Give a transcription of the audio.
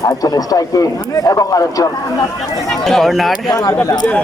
একজন স্ট্রাইকে এবং আরেকজন কর্নার।